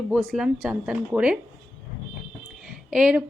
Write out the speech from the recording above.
বসলাম চান টান করে। এর।